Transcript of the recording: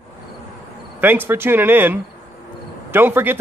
Thanks for tuning in. Don't forget